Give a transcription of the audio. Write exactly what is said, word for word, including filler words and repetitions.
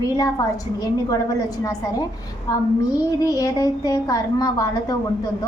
Wheel of fortune, ఎన్ని గొడవలు వచ్చినా సరే మీది ఏదైతే కర్మ వాళ్ళతో ఉంటుందో.